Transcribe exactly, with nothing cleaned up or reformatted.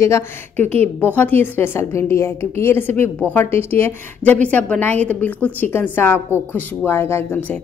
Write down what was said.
क्योंकि बहुत ही स्पेशल भिंडी है, क्योंकि ये रेसिपी बहुत टेस्टी है। जब इसे आप बनाएंगे तो बिल्कुल चिकन सा आपको खुशबू आएगा एकदम से।